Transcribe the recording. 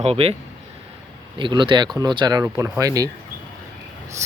হবে। এগুলোতে এখনও চারা রোপণ হয়নি।